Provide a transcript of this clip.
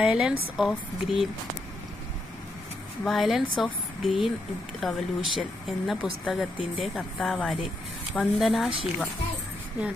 Violence of Green Revolution എന്ന പുസ്തകത്തിന്റെ കർത്താവാര്? വന്ദന ശിവ.